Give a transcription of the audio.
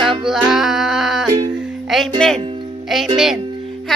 Amen. Amen.